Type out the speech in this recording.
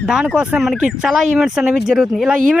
దానికోసం మనకి చాలా ఈవెంట్స్ అనేవి జరుగుతుంది. ఇలా ఈవెంట్.